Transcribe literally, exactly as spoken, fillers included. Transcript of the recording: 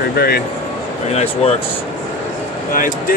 Very, very, very nice works. And I did.